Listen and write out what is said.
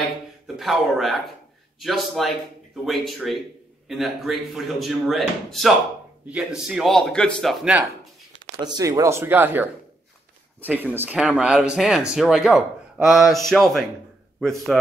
The power rack, just like the weight tree in that great Foothill Gym red. So, you get to see all the good stuff now. Let's see what else we got here. I'm taking this camera out of his hands. Here I go. Shelving with